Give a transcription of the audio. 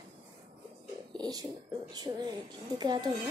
ये दिख रहा तो होगा।